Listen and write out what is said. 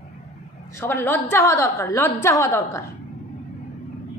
সবার লজ্জা হওয়া দরকার, লজ্জা হওয়া দরকার।